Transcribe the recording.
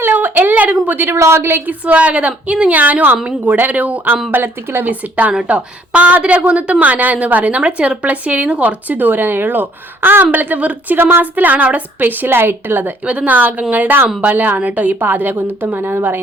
Hello എല്ലാവർക്കും പുതിയൊരു വ്ളോഗിലേക്ക് സ്വാഗതം. ഇന്ന് ഞാനും അമ്മയും കൂടെ ഒരു അമ്പലത്തിലേക്കുള്ള വിസിറ്റാണ് കേട്ടോ. പാതിരകുന്നത്ത് മന എന്ന് പറയും. നമ്മുടെ ചെർപ്പളശ്ശേരിയിൽ നിന്ന് കുറച്ച് ദൂരമേ ഉള്ളൂ. ആ അമ്പലത്തിൽ വൃശ്ചിക മാസത്തിലാണ് അവിടെ സ്പെഷ്യൽ ആയിട്ടുള്ളത്. ഇത് നാഗങ്ങളുടെ അമ്പലമാണ് കേട്ടോ ഈ പാതിരകുന്നത്ത് മന എന്ന് പറയുന്നത്.